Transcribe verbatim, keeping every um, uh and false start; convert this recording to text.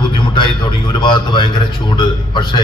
ബുദ്ധിമുട്ടായി തുടങ്ങി. ഒരു ഭാഗത്ത് ഭയങ്കര ചൂട്, പക്ഷേ.